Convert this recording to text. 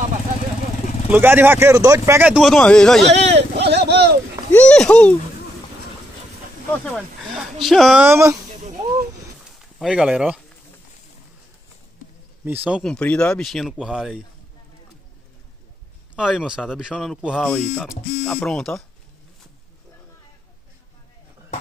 Lugar de vaqueiro doido, pega duas de uma vez aí. Aí, valeu, bom. Ihu. Chama. Aí, galera, ó. Missão cumprida, a bichinha no curral aí. Aí, moçada, a bichona no curral aí, tá pronta, ó.